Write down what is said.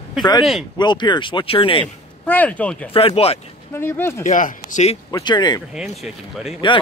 Fred? Your name? Will Pierce. What's your name? Fred, I told you. Fred what? None of your business. Yeah, see? What's your name? You're handshaking, buddy. Yeah,